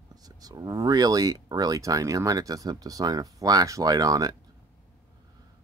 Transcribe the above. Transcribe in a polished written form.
It's really, really tiny. I might have to attempt to shine a flashlight on it.